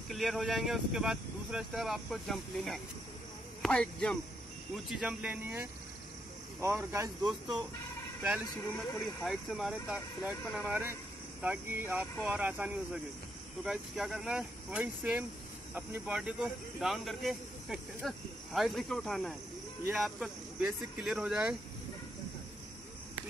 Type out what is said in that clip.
Clear हो जाएंगे। उसके बाद दूसरा स्टेप आपको जंप लेना है, हाइट जंप, ऊंची जंप लेनी है। और गाइस दोस्तों पहले शुरू में थोड़ी हाइट से मारे, फ्लैट पर ना मारे, ताकि आपको और आसानी हो सके। तो गाइस क्या करना है, वही सेम अपनी बॉडी को डाउन करके हाइट देके उठाना है। ये आपका बेसिक क्लियर हो जाए। तो